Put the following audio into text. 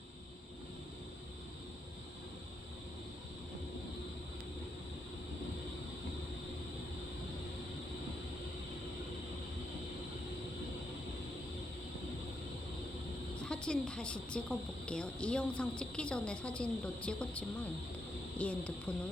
사진 다시 찍어볼게요. 이 영상 찍기 전에 사진도 찍었지만 이 핸드폰으로.